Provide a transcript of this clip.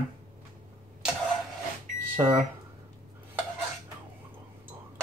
Så.